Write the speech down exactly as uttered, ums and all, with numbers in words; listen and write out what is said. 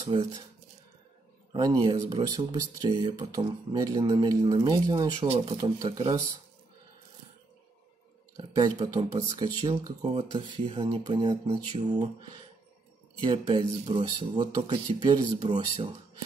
А не, сбросил быстрее. Потом медленно, медленно, медленно шел, а потом так раз. Опять потом подскочил какого-то фига непонятно чего. И опять сбросил. Вот только теперь сбросил.